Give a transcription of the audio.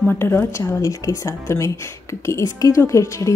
मटर और चावल के साथ में, क्योंकि इसकी जो खिचड़ी।